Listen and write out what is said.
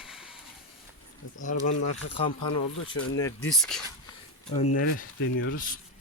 Evet, arabanın arka kampanı olduğu için önler disk, önleri deniyoruz.